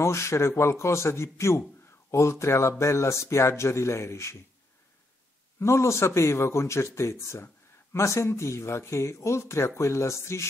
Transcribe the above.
Conoscere qualcosa di più oltre alla bella spiaggia di Lerici. Non lo sapeva con certezza, ma sentiva che oltre a quella striscia.